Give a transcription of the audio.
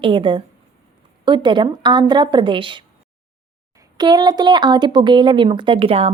ഏത്? ഉത്തരം ആന്ധ്രാപ്രദേശ്. കേരളത്തിലെ ആദ്യ പുകയില വിമുക്ത ഗ്രാമം?